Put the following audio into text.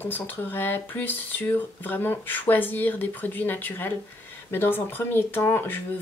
Concentrerai plus sur vraiment choisir des produits naturels. Mais dans un premier temps, je veux